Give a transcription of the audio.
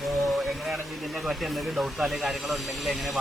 അപ്പോൾ എങ്ങനെയാണെങ്കിൽ ഇതിനെ പറ്റി എന്തെങ്കിലും ഡൗട്ടോ അല്ലെങ്കിൽ കാര്യങ്ങളോ ഉണ്ടെങ്കിൽ എങ്ങനെ.